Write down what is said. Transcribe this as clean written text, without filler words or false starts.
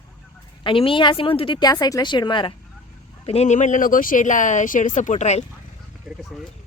आणि मी ह्यासी म्हणतो होती त्या साईडला शेड मारा, पण ह्यांनी म्हटलं नको, शेडला शेड सपोर्ट राहील. इकडे कसं आहे?